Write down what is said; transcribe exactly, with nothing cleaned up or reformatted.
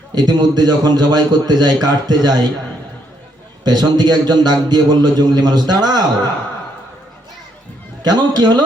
ইতিমধ্যে যখন জবাই করতে যায়, কাটতে যায়, পেছন থেকে একজন ডাক দিয়ে বলল, জঙ্গলি মানুষ, দাঁড়াও। কেন, কি হলো?